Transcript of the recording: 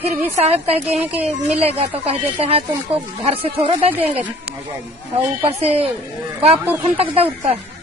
फिर भी साहब कह गए हैं कि मिलेगा तो कह देते हैं तुमको घर से थोड़ा दे देंगे, और ऊपर से बाप पुरखन तक दौड़ता है।